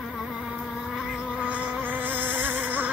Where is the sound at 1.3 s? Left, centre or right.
Right.